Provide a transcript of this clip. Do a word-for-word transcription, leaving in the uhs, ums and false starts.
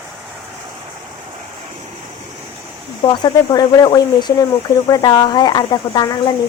বস্তাতে ভরে ভরে ওই মেশিনের মুখের উপরে দেওয়া হয়। আর দেখো দানাগুলো।